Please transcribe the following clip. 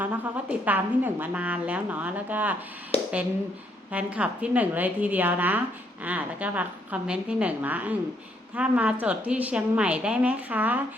เนาะเขาก็ติดตามพี่หนึ่งมานานแล้วเนาะแล้วก็เป็นแฟนคลับพี่หนึ่งเลยทีเดียวนะแล้วก็มาคอมเมนต์พี่หนึ่งนะถ้ามาจดที่เชียงใหม่ได้ไหมคะ